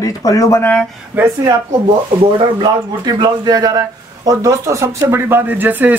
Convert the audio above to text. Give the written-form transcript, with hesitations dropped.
Rich पल्लू बनाया है, वैसे ही आपको बॉर्डर ब्लाउज, बूटी ब्लाउज दिया जा रहा है। और दोस्तों सबसे बड़ी बात है, जैसे